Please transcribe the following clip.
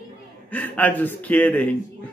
I'm just kidding.